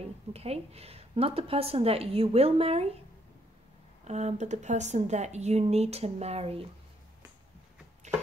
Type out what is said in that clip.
Okay? Not the person that you will marry, but the person that you need to marry.